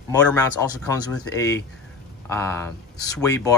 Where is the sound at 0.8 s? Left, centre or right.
Centre.